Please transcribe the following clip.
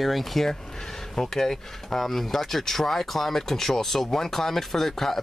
Steering here. Okay, got your tri-climate control. So one climate for the